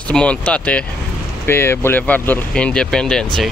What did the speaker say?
Montate pe Bulevardul Independenței.